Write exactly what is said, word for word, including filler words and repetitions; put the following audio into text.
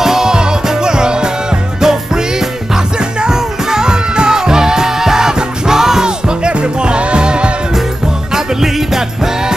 All the world go free. I said, no, no, no. There's a cross for everyone. I believe that.